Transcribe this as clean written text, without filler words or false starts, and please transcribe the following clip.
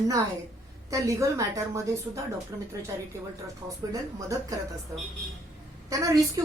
आहेत, त्या लिगल मॅटरमध्ये सुद्धा डॉक्टर मित्र charitable trust hospital मदत करत असतं, त्यांना रेस्क्यू.